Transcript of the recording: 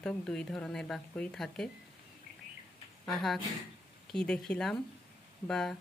দুই ধরনের বাক্যই থাকে। আহা কি দেখিলাম বা।